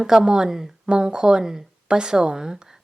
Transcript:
กมล มงคล ประสงค์